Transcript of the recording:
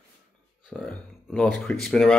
So last quick spin around.